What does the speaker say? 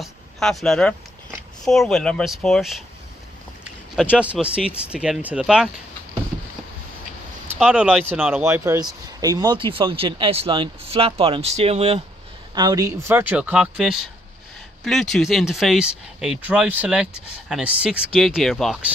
Half leather, four-wheel lumbar support, adjustable seats to get into the back, auto lights and auto wipers, a multifunction S-line flat bottom steering wheel, Audi virtual cockpit, Bluetooth interface, a drive select and a 6-gear gearbox.